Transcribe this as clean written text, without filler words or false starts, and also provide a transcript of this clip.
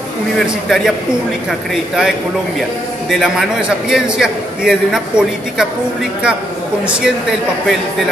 Universitaria pública acreditada de Colombia, de la mano de Sapiencia y desde una política pública consciente del papel de la